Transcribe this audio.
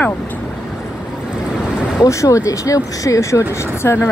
Or Shoreditch, Liverpool Street or Shoreditch to turn around.